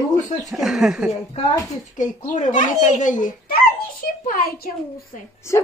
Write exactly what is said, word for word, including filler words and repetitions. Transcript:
Гусочки є, і качечки, і кури, вони хазяї. Та не щипайте уси.